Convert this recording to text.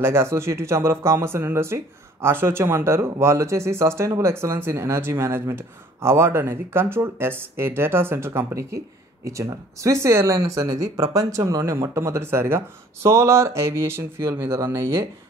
అలాగే Associative Chamber of Commerce and Industry, ASSOCHAM అంటారు, వాళ్ళు వచ్చేసి Sustainable Excellence in Energy Management award అనేది control S a data center కంపెనీకి ఇచ్చినారు. స్విస్ ఎయిర్లైన్స్ అనేది ప్రపంచంలోనే మొట్టమొదటిసారిగా solar aviation fuel మీద రన్ అయ్యే